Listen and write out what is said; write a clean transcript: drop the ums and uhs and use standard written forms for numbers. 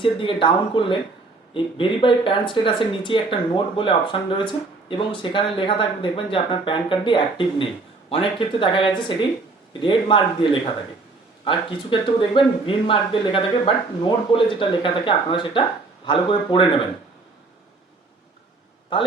নিচের দিকে ডাউন করলে এই ভেরিফাইড প্যান স্ট্যাটাসের নিচে একটা নোট বলে অপশান রয়েছে এবং সেখানে লেখা থাকবে, দেখবেন যে আপনার প্যান কার্ডটি অ্যাক্টিভ নেই। অনেক ক্ষেত্রে দেখা গেছে সেটি রেড মার্ক দিয়ে লেখা থাকে, আর কিছু ক্ষেত্রেও দেখবেন গ্রিন মার্ক দিয়ে লেখা থাকে, বাট নোট বলে যেটা লেখা থাকে আপনারা সেটা ভালো করে পড়ে নেবেন। তাহলে।